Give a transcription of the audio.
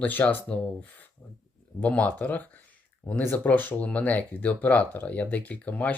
Одночасно в аматорах вони запрошували мене як відеооператора. Я декілька матчів.